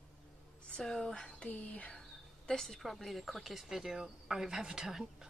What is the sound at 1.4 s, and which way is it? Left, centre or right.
Speech, left.